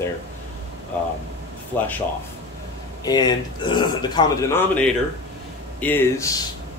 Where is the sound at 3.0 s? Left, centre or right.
Centre.